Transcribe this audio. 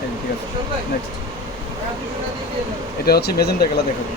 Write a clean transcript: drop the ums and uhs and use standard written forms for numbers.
ঠিক আছে, নেক্সট। এটা হচ্ছে মেজেন্টা কালার দেখাবো।